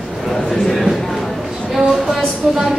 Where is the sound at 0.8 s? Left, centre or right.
Centre.